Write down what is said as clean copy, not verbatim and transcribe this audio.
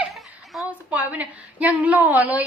โอ้ spoil ไปเนี่ยยังหล่อเลย